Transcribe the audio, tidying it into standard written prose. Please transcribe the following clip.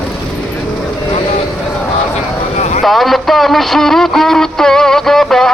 دھن دھن شری گرو تیغ۔